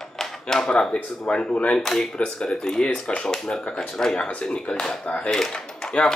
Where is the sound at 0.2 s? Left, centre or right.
Centre.